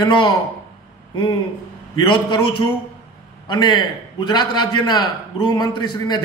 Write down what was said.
એનો હું વિરોધ કરું છું અને ગુજરાત રાજ્યના ગૃહમંત્રીશ્રીને.